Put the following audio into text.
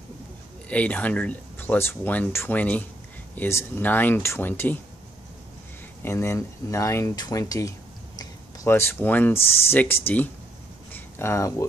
800 plus 120 is 920, and then 920 plus 160